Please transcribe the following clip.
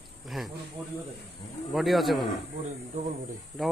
হ্যাঁ। বডিও দেখেন। বডি আছে ভালো। Body, double body.